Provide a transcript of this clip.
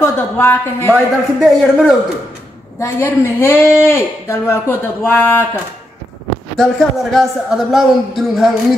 Dad waaka hee. Maay dalka da'yar ma roogdo. Dayar mahey, dalwaako dad waaka. Dalkaad argaasa adablaawan dulunhaan.